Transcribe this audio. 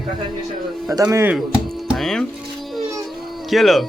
তামিম, তামিম, কি হলো?